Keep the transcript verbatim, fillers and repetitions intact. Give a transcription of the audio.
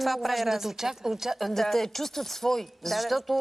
Много важно да те, уча, уча, да те чувстват свой, да, защото.